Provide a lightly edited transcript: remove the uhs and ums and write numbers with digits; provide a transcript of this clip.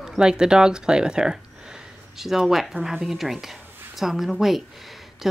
Like the dogs play with her. She's all wet from having a drink. So I'm going to wait till